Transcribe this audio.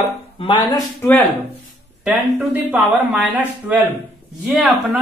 -12, 10 to the power -12 ये अपना।